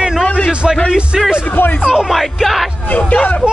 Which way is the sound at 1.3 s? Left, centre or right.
Left.